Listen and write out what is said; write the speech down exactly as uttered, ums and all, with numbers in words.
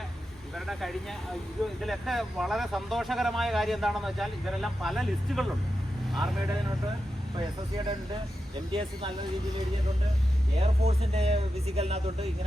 ഇവരുടെ കഴിഞ്ഞ ഇത് ഇതിലൊക്കെ വളരെ സന്തോഷകരമായ കാര്യം എന്താണെന്ന് വെച്ചാൽ ഇവരെല്ലാം പല ലിസ്റ്റുകളിലുണ്ട്. ആർമിയുടെ ഉണ്ട്, ഇപ്പോൾ എസ് എസ് സിയുടെ ഉണ്ട്, M T S നല്ല രീതിയിൽ എഴുതിയിട്ടുണ്ട്, എയർഫോഴ്സിന്റെ ഫിസിക്കലിനകത്തുണ്ട്. ഇങ്ങനെ.